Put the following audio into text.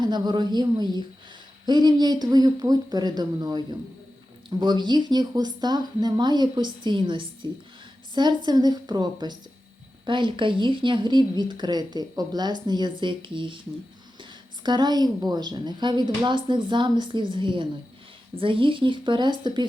На ворогів моїх, вирівняй Твою путь передо мною. Бо в їхніх устах немає постійності, серце в них пропасть, пелька їхня гріб відкритий, облесний язик їхній. Скарай їх, Боже, нехай від власних замислів згинуть, за їхніх переступів.